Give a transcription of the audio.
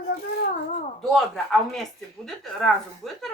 Забирала. Добре, а вместе будете разом будете?